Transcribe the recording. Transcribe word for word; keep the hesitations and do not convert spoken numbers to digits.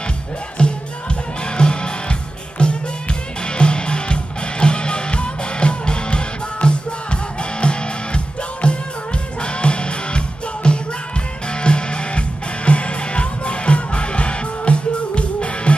Asking nothing, leaving me. Take everything in my stride. Don't need a reason, don't need rhyme. Any other than I love you.